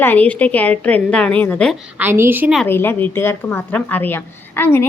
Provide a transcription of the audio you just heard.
അനീഷിന്റെ ക്യാരക്ടർ എന്താണ് എന്നത് അനീഷിനറിയില്ല, വീട്ടുകാർക്ക് മാത്രം അറിയാം. അങ്ങനെ.